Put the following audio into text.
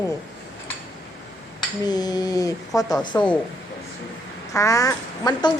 มีข้อต่อโซ่ ขามันต้อง